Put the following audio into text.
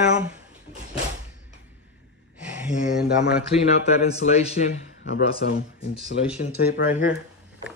Down. And I'm gonna clean up that insulation. I brought some insulation tape right here.